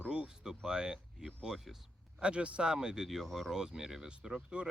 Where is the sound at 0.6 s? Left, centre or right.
Centre.